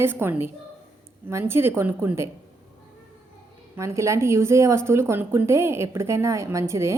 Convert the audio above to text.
వేసుకోండి, మంచిది కొనుక్కుంటే. మనకి ఇలాంటి యూజ్ అయ్యే వస్తువులు కొనుక్కుంటే ఎప్పటికైనా మంచిదే.